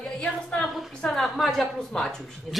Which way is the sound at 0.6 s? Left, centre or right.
Centre.